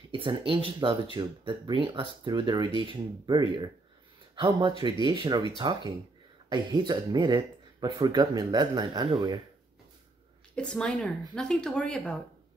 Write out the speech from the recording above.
It's an ancient lava tube that brings us through the radiation barrier. How much radiation are we talking? I hate to admit it, but forgot my leadlined underwear. It's minor. Nothing to worry about.